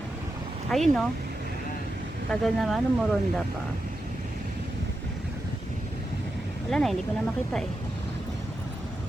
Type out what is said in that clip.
Ayun no. Tagal naman, umuronda pa. Wala na, hindi ko na makita eh.